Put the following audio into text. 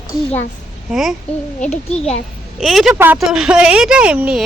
কি গাছ? হ্যাঁ, এটা কি গাছ? এটা পাথর, এটা এমনি।